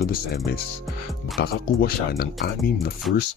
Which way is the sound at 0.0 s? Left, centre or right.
Left.